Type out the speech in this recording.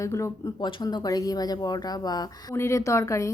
এগুলো পছন্দ করে, ঘি ভাজা পরোটা বা পনিরের তরকারি।